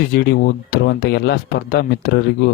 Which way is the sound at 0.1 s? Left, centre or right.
Left.